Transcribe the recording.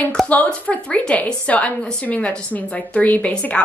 And clothes for 3 days, so I'm assuming that just means like 3 basic